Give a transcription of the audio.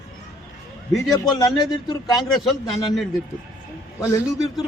BJP వాళ్ళు నన్నే తిడుతురు, కాంగ్రెస్ వాళ్ళు నన్ను అన్నే తిడుతురు. వాళ్ళు ఎందుకు తిడుతురు?